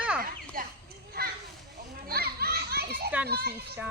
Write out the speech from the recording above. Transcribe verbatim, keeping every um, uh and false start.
Star নিছি, star.